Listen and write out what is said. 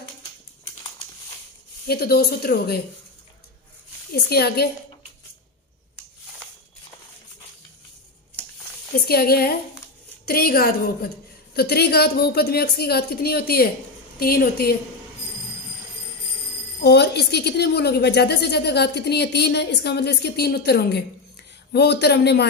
ये तो दो सूत्र हो गए। इसके आगे है त्रिघात बहुपद। तो त्रिघात बहुपद में x की घात कितनी होती है? 3 होती है। और इसके कितने मूल होंगे भाई? ज्यादा से ज्यादा घात कितनी है? 3 है। इसका मतलब इसके 3 उत्तर होंगे। वो उत्तर हमने मान।